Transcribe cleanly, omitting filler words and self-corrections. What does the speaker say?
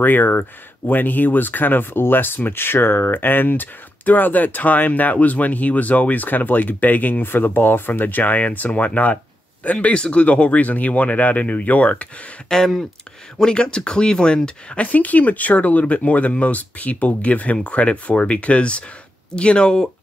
Career when he was kind of less mature. And throughout that time, that was when he was always kind of like begging for the ball from the Giants and whatnot. And basically the whole reason he wanted out of New York. And when he got to Cleveland, I think he matured a little bit more than most people give him credit for because, you know,